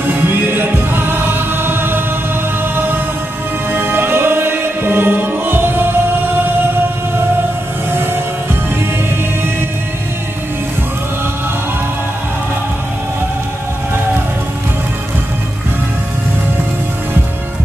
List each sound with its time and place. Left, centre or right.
0.0 s music: right
7.9 s music: right